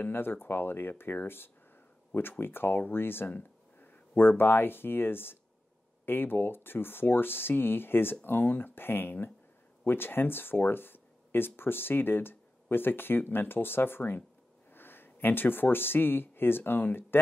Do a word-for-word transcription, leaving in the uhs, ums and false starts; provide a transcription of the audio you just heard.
Another quality appears, which we call reason, whereby he is able to foresee his own pain, which henceforth is preceded with acute mental suffering, and to foresee his own death.